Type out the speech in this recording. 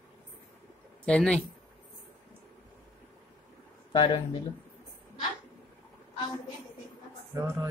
Yan na eh. Parang nilo. Ha? Roro.